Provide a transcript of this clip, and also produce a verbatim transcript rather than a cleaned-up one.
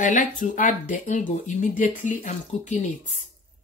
I like to add the ngo immediately I'm cooking it.